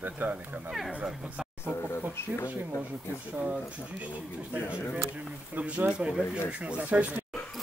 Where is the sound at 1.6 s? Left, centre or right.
Left.